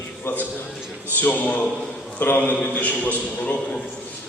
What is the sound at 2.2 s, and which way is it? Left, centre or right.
Speech, left.